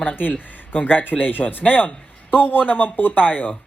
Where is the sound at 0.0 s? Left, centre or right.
Left.